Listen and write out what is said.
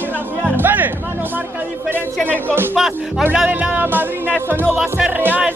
Dale. Hermano, marca diferencia en el compás. Habla de la hada madrina, eso no va a ser real.